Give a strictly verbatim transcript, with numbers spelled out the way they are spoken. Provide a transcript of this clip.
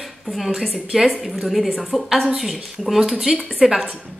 pour vous montrer cette pièce et vous donner des infos à son sujet. On commence tout de suite, c'est parti.